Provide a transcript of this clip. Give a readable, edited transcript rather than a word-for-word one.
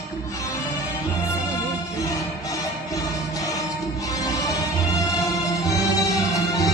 (no speech)